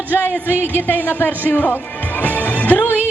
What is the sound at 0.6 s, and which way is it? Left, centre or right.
Speech, left.